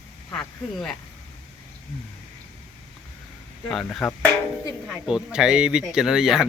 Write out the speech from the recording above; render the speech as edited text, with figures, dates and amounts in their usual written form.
ผ่าครึ่งแหละ นะครับ จิ้มถ่าย โปรดใช้วิจารณญาณ